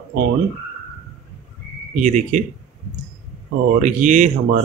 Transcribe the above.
On, ये देखिए, और ये हमारा।